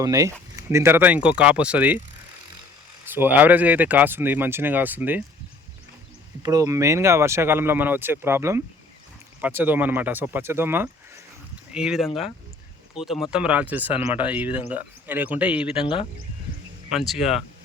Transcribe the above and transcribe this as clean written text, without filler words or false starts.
ఉన్నాయి. దీని తర్వాత ఇంకో కాపు వస్తుంది. సో యావరేజ్గా అయితే కాస్తుంది, మంచిగానే కాస్తుంది. ఇప్పుడు మెయిన్గా వర్షాకాలంలో మనం వచ్చే ప్రాబ్లం పచ్చదోమ అనమాట. సో పచ్చదోమ ఈ విధంగా పూత మొత్తం రాల్చేస్తుంది అనమాట. ఈ విధంగా లేకుంటే ఈ విధంగా మంచిగా.